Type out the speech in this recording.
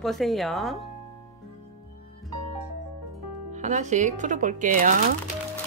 보세요. 하나씩 풀어볼게요.